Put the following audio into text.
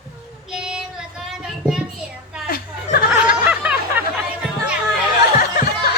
เก้งแล้วก็น้องเงือกสีน้ำตาล จาก